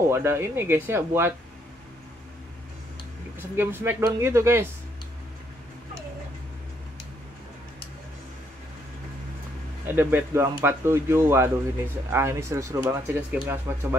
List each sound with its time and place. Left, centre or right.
0.1 s speech: centre
3.3 s speech: centre
9.9 s speech: centre